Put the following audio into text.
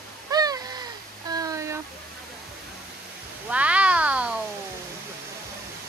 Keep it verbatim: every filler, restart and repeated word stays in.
Ay, wow!